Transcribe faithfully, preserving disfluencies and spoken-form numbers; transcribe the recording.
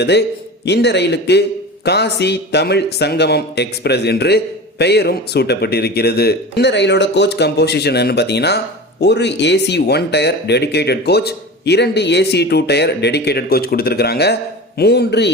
இந்த ரயிலுக்கு காசி தமிழ் சங்கமம் எக்ஸ்பிரஸ் என்று பெயரும் சூட்டப்பட்டிருக்கிறது. இந்த ரயிலோட கோச் கம்போசிஷன் என்ன பார்த்தீங்கன்னா, ஒரு A C one tier dedicated coach, இரண்டு A C two tier dedicated coach கொடுத்துருக்காங்க. மூன்று.